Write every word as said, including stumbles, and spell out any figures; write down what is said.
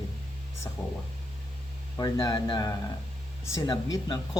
Sa C O A or na, na sinubmit ng C O A.